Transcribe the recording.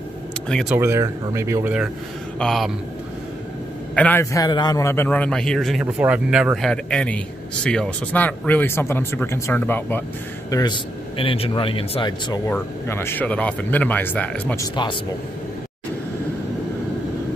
I think it's over there, or maybe over there. And I've had it on when I've been running my heaters in here before. I've never had any CO, so it's not really something I'm super concerned about, but there is an engine running inside, so we're gonna shut it off and minimize that as much as possible.